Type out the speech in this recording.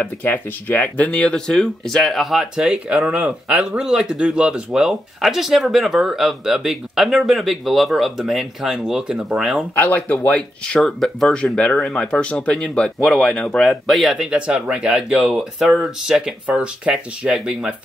The Cactus Jack than the other two. Is that a hot take? I don't know. I really like the Dude Love as well. I've just never been a big lover of the Mankind look in the brown. I like the white shirt version better in my personal opinion, but what do I know, Brad? But yeah, I think that's how I'd rank it. I'd go third, second, first, Cactus Jack being my